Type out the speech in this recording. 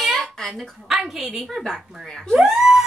And Nicole. I'm Katie. We're back from reactions.